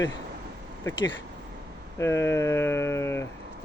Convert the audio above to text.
Таких.